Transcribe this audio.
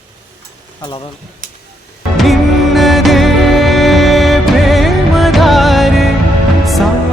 ಅಲ್ಲ, ಅದನ್ನು. ನಿನ್ನದೇ ಪ್ರೇಮಧಾರೆ.